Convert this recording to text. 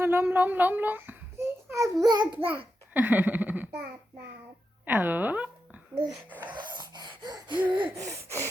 ล้มล้มล้มล้ม เออ